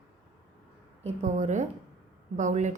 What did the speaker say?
இப்போ ஒரு பவுல்.